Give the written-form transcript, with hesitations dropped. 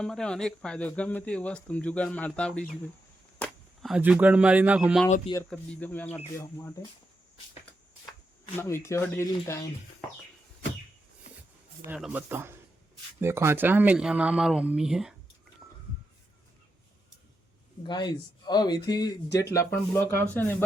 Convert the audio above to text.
અમારે અનેક ફાયદો, ગમે તે વસ્તુ જુગાડ મારતા આવડી જોઈએ. આ જુગાડ મારી નાખો, માળો તૈયાર કરી દીધો મેં અમારા દેહ માટે. ના થયો ડેલી ટાઈમ. હેડો બતાવો. દેખો, આ ચા મેં ના મારો મમ્મી હે. ગાઈઝ, હવેથી જેટલા પણ બ્લોક આવશે ને.